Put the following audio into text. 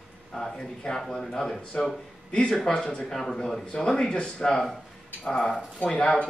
Andy Kaplan and others. So these are questions of comparability. So let me just point out